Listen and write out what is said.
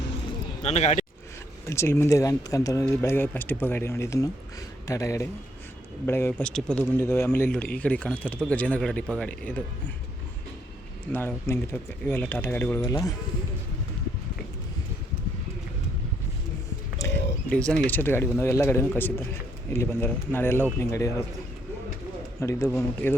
ನನ್ನ ಗಾಡಿ. ಇಲ್ಲಿ ಮುಂದೆ ಕಾಣ್ತಾ ಇರೋದು ಬೆಳಗಾವಿ ಫಸ್ಟ್ ಡಿಪೋ ಗಾಡಿ ನೋಡಿ. ಇದನ್ನು ಟಾಟಾ ಗಾಡಿ ಬೆಳಗಾವಿ ಫಸ್ಟ್ ಡಿಪೋದು ಬಂದಿದ್ದಾವೆ. ಆಮೇಲೆ ಇಲ್ಲಿ ನೋಡಿ, ಈ ಕಡೆ ಕಾಣಿಸ್ತಾ ಇರೋದು ಗಜೇಂದ್ರಗಡ ಡಿಪೋ ಗಾಡಿ. ಇದು ನಾಳೆ ಓಪನಿಂಗ್ ಇರುತ್ತೆ. ಇವೆಲ್ಲ ಟಾಟಾ ಗಾಡಿಗಳು. ಇವೆಲ್ಲ ಡಿವಿಷನ್ಗೆ ಎಷ್ಟೆಷ್ಟು ಗಾಡಿ ಬಂದವು, ಎಲ್ಲ ಗಾಡಿನೂ ಕಳಿಸಿದ್ದಾರೆ. ಇಲ್ಲಿ ಬಂದಿರೋದು ನಾಳೆ ಎಲ್ಲ ಓಪನಿಂಗ್ ಗಾಡಿ ಇರೋದು ನೋಡಿ. ಇದು ಬಂದ್ಬಿಟ್ಟು ಇದು.